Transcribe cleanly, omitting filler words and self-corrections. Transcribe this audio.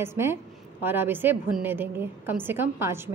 इसमें और अब इसे भुनने देंगे कम से कम 5 मिनट।